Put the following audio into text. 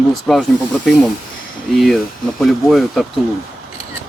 Був справжнім побратимом і на полі бою та в тилу.